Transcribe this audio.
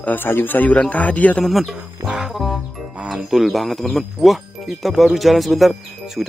sayur-sayuran tadi ya teman-teman. Wah, mantul banget teman-teman. Wah, kita baru jalan sebentar sudah.